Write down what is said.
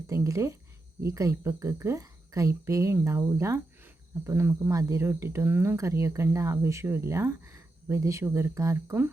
എങ്കിൽ ഈ കയ്പ്പക്കക്ക് കയ്പേ ഉണ്ടാവില്ല. അപ്പോൾ നമുക്ക് മധുരം ഇട്ടിട്ടൊന്നും കറി വെക്കേണ്ട ആവശ്യമില്ല. അപ്പോൾ ഇത് ഷുഗർക്കാർക്കും.